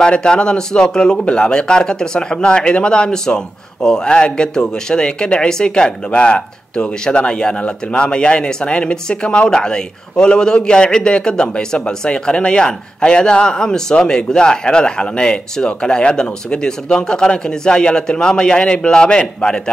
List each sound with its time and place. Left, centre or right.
0.0 s speech: centre